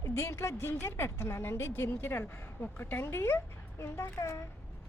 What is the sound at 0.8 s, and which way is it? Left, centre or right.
Speech, left.